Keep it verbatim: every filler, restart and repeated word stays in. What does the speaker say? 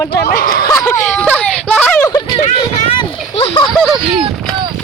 มันจะไม่ ล้อหลุด ล้อหลุด